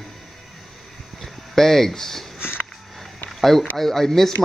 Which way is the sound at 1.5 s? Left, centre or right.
Centre.